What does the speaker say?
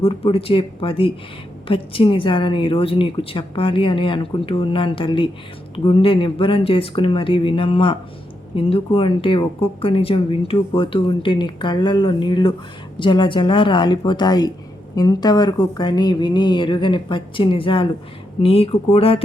పొడిచే 10 పచ్చి నిజాలను ఈరోజు నీకు చెప్పాలి అని అనుకుంటూ ఉన్నాను తల్లి. గుండె నిబ్బరం చేసుకుని మరీ వినమ్మా. ఎందుకు అంటే ఒక్కొక్క నిజం వింటూ పోతూ ఉంటే నీ కళ్ళల్లో నీళ్లు జల జల రాలిపోతాయి. ఇంతవరకు కని విని ఎరుగని పచ్చి నిజాలు నీకు కూడా.